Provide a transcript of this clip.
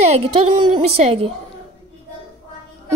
Segue, todo mundo me segue.